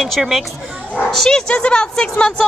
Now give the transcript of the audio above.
Pinscher mix. She's just about 6 months old.